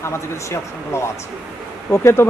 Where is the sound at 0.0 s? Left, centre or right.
Left.